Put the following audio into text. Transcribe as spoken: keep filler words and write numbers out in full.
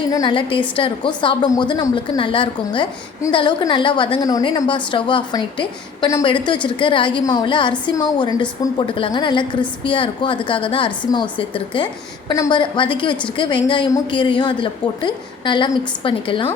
இன்னும் நல்லா டேஸ்ட்டாக இருக்கும். சாப்பிடும் போது நம்மளுக்கு நல்லா இருக்குங்க. இந்த அளவுக்கு நல்லா வதங்கினோடனே நம்ம ஸ்டவ் ஆஃப் பண்ணிவிட்டு இப்போ நம்ம எடுத்து வச்சுருக்க ராகி மாவில் அரிசி மாவு ஒரு ரெண்டு ஸ்பூன் போட்டுக்கலாங்க. நல்லா கிறிஸ்பியாக இருக்கும். அதுக்காக தான் அரிசி மாவு சேர்த்துருக்கேன். இப்போ நம்ம வதக்கி வச்சுருக்க வெங்காயமும் கீரையும் அதில் போட்டு நல்லா மிக்ஸ் பண்ணிக்கலாம்.